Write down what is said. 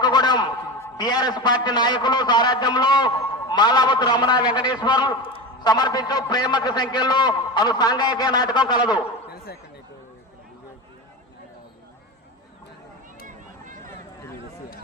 Gudem BRS party నాయకులు సారథ్యంలో మాలావత్ రమణ వెంకటేశ్వర్ సమర్పించు ప్రేమకు సంఖ్యలో అను సాంఘిక నాటకం కలదు. తెలుసా ఇక్కడ నీకు? ఇక్కడ వివేక్, నాగరాజు, మీరు?